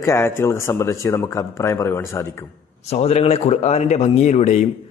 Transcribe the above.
ആയത്തുകൾക്ക് സംബന്ധിച്ച് നമുക്ക് അഭിപ്രായം പറയുവാൻ സാധിക്കും. സഹോദരങ്ങളെ, ഖുർആനിന്റെ ഭംഗിയിലൂടെയും